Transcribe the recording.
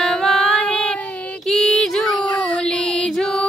है की झूली।